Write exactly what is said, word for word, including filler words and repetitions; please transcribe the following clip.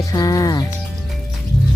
ค่ะ